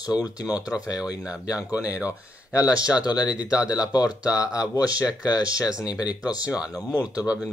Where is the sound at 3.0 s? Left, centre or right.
Left.